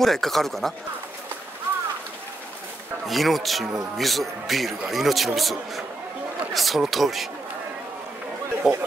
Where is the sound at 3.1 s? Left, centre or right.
Centre.